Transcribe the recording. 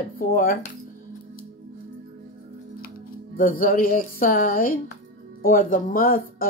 For the zodiac sign or the month